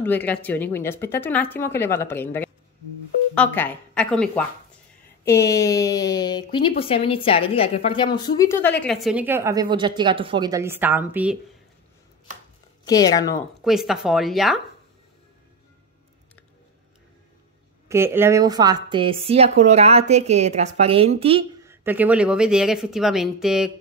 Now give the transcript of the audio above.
Due creazioni, quindi aspettate un attimo che le vado a prendere. Ok, eccomi qua. E quindi possiamo iniziare. Direi che partiamo subito dalle creazioni che avevo già tirato fuori dagli stampi, che erano questa foglia, che le avevo fatte sia colorate che trasparenti, perché volevo vedere effettivamente.